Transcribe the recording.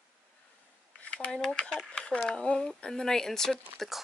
Final Cut Pro, and then I insert the